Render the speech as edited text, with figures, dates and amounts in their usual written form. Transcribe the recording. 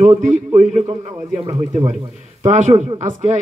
যদি ওই রকম নামাজি আমরা হইতে পারি। তো আসুন আজকে।